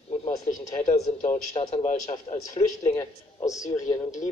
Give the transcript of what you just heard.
Die mutmaßlichen Täter sind laut Staatsanwaltschaft als Flüchtlinge aus Syrien und Libyen.